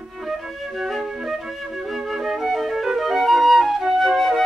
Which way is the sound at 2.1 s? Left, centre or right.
Centre.